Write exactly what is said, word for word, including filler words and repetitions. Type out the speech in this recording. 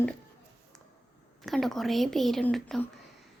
കണ്ടോ, കുറേ പേരുണ്ട് കേട്ടോ.